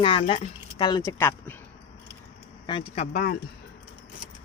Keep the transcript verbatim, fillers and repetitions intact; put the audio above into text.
งานแล้วกำลังจะกลับ กำลังจะกลับบ้าน